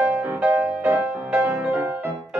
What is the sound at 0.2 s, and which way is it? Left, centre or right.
Music, right.